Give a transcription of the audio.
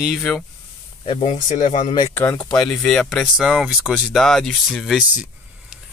Nível. É bom você levar no mecânico para ele ver a pressão, viscosidade, ver se.